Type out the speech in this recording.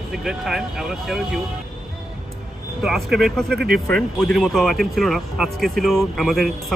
It's a great time. I want share with you. তো আজকে breakfast একটু different, ওই দিনের মতো আইটেম ছিল না। আজকে ছিল আমাদের।